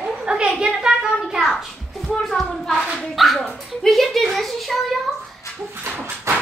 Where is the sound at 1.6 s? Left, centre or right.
Centre.